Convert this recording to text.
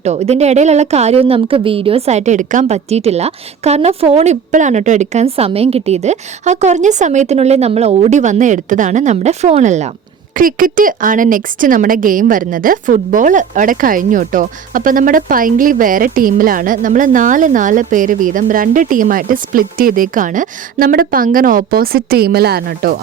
ഇതിന്റെ ഇടയിലുള്ള കാര്യമൊന്നും നമുക്ക് വീഡിയോസായിട്ട് എടുക്കാൻ പറ്റിയിട്ടില്ല. കാരണം ഫോൺ ഇപ്പോഴാണ് കേട്ടോ എടുക്കാൻ സമയം കിട്ടിയത്. ആ കുറഞ്ഞ സമയത്തിനുള്ളിൽ നമ്മൾ ഓടി വന്ന് എടുത്തതാണ് നമ്മുടെ ഫോണെല്ലാം. ക്രിക്കറ്റ് ആണ് നെക്സ്റ്റ് നമ്മുടെ ഗെയിം വരുന്നത്. ഫുട്ബോൾ അവിടെ കഴിഞ്ഞു കേട്ടോ. അപ്പോൾ നമ്മുടെ പൈങ്കിളി വേറെ ടീമിലാണ്. നമ്മൾ 4 4 പേര് വീതം 2 ടീമായിട്ട് സ്പ്ലിറ്റ് ചെയ്തേക്കാണ്. നമ്മുടെ പങ്കൻ ഓപ്പോസിറ്റ് ടീമിലാണ് കേട്ടോ.